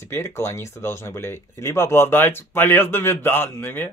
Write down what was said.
Теперь колонисты должны были либо обладать полезными данными,